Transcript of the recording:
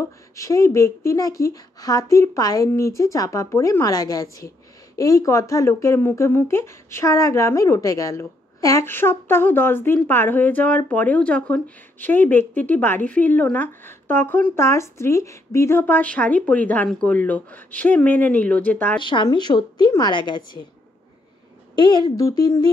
সেই ব্যক্তি নাকি হাতির পায়ের নিচে চাপা পড়ে মারা গেছে। এই কথা লোকের মুখে মুখে সারা গ্রামে রটে গেল। এক সপ্তাহ 10 দিন পার হয়ে যাওয়ার পরেও যখন সেই ব্যক্তিটি বাড়ি ফিরল না, তখন তার স্ত্রী বিধবার শাড়ি পরিধান করলো। সে মেনে নিল যে তার স্বামী সত্যি মারা গেছে। এর 2-3 দিন।